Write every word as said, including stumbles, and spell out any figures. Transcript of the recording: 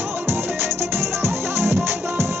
بولدی میرے چ تیرا یار بولدا۔